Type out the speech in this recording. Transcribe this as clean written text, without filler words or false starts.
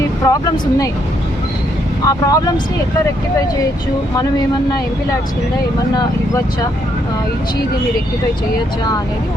Problems ఉన్నాయి. ఆ ప్రాబ్లమ్స్ని ఎట్లా రెక్టిఫై చేయొచ్చు, మనం ఏమన్నా ఎంపీ ల్యాడ్స్ కింద ఏమన్నా ఇవ్వచ్చా, ఇచ్చి దీన్ని రెక్టిఫై చేయొచ్చా అనేది.